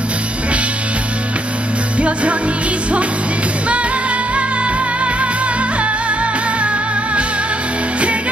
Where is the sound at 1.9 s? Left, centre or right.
Right.